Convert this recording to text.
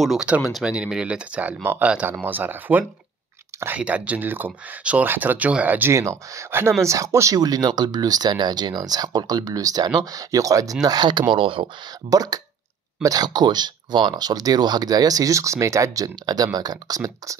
أكثر من 80 مليلتر تاع الماء، تاع المازهر عفوا، راح يتعجن لكم، شغل راح ترجعوه عجينه. وحنا ما نسحقوش يولي لنا القلب اللوز تاعنا عجينه، نسحقوا القلب اللوز تاعنا يقعد لنا حاكم روحو برك، ما تحكوش. voilà، شغل ديروا هكذايا، c'est juste قسم يتعجن، هذا ما كان قسم.